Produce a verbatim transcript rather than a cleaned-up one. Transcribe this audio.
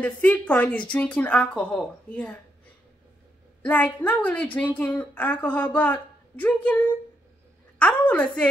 The fifth point is drinking alcohol. Yeah. Like, not really drinking alcohol, but drinking, I don't want to say.